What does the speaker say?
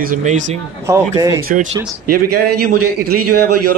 Is amazing. Beautiful churches. ये भी कह रहे हैं जी मुझे इटली जो है वो।